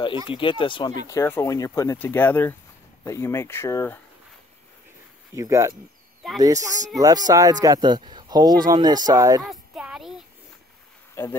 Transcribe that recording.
If you get this one, be careful when you're putting it together that you make sure you've got this left side's got the holes on this side. Daddy. And